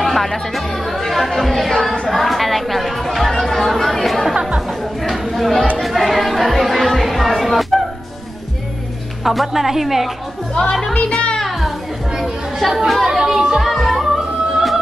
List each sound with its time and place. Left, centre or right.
0.0 s speech: centre
2.0 s chatter: centre
5.8 s music: centre
9.2 s speech: centre
10.5 s speech: centre
11.4 s children playing: centre
12.2 s chatter: centre
13.2 s speech: centre
13.6 s music: centre